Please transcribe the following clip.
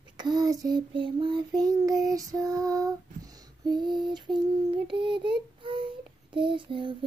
Because it bit my finger so. Which finger did it bite? This little